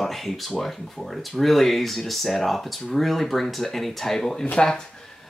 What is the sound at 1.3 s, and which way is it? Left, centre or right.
Speech, centre.